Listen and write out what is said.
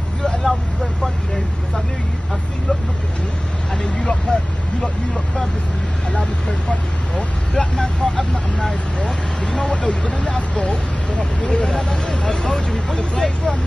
You lot allowed me to go in front of you, because I knew you. I see you lot look at me, and then you lot purposely allow me to go in front of you, bro. Black man can't have nothing nice, bro. But you know what though? You're gonna let us go. I told you we put the plate.